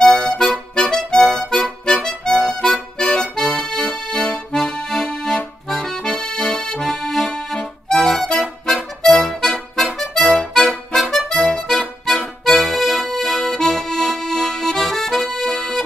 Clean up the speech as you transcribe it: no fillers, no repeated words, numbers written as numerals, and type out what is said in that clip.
(no speech)